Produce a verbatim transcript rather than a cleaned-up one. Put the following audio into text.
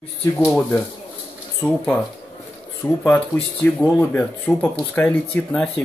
Отпусти голубя. Цупа. Цупа, отпусти голубя. Цупа, пускай летит нафиг.